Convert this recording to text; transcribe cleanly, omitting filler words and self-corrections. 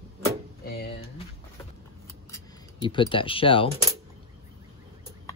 And you put that shell.